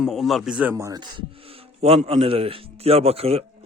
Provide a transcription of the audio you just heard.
Ama onlar bize emanet. Van anneleri, Diyarbakır.